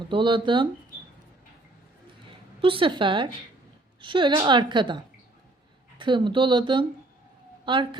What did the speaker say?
Doladım. Bu sefer şöyle arkadan tığımı doladım. Arka.